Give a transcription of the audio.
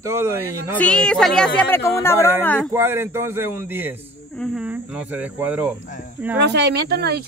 Todo y no sí, salía siempre con una broma. En descuadre entonces un 10. No se descuadró. No. Procedimiento no ha dicho.